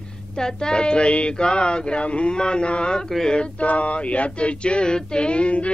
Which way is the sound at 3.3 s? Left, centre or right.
Left.